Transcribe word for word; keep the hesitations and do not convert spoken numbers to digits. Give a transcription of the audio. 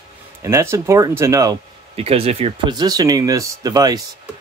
And that's important to know because if you're positioning this device